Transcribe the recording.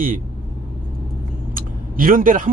이런 데를 한